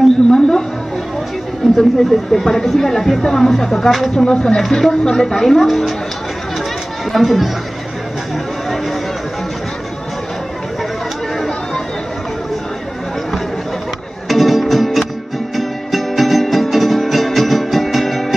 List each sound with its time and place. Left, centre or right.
0.3 s a sound: centre
1.8 s speech: centre
4.1 s speech: centre
4.6 s speech: centre
7.1 s speech: centre
8.6 s chatter: centre
11.3 s a sound: centre
14.3 s music: centre